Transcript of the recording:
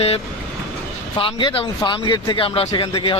ফার্মগেট এবং ফার্মগেট থেকে আমরা সেখান থেকে।